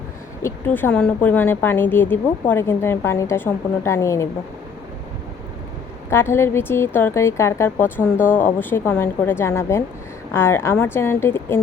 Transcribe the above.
একটু সামান্য পরিমাণে পানি দিয়ে দিব, পরে কিন্তু আমি পানিটা সম্পূর্ণ টানিয়ে নেব। কাঁঠালের বিচি তরকারি কার কার পছন্দ অবশ্যই কমেন্ট করে জানাবেন। আর আমার চ্যানেলটি